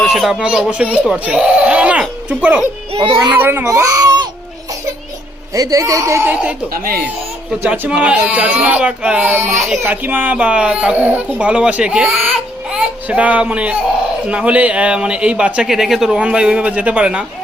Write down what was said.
সেটা আপনারা তো অবশ্যই বুঝতে পারছেন। হ্যাঁ মামা চুপ করো, অত কান্না করে না বাবা। এই তো এই তো এই তো এই তো এই তো এই তো। তো চাচিমা বা মানে এই কাকিমা বা কাকু খুব ভালোবাসে একে, সেটা মানে না হলে মানে এই বাচ্চাকে রেখে তো রোহন ভাই ওইভাবে যেতে পারে না।